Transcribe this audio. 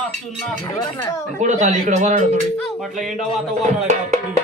नाचून नाचून. कुठं चालली इकडं वराड थोडी. म्हटलं इंडाव आता वाडाळा गाव.